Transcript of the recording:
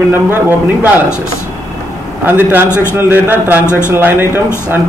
Number, opening balances, and the transactional data, transaction line items and